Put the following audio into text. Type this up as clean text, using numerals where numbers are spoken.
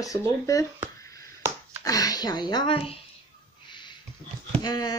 Just a little bit. Ay, ay, ay. And